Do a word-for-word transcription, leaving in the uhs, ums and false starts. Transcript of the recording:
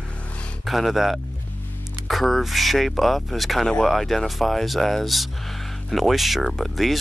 Kind of that curved shape up is kind of what identifies as an oyster, but these